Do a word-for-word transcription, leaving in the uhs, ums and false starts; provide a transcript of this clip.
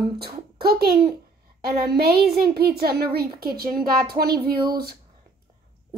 T- cooking an amazing pizza in the Reap Kitchen got twenty views.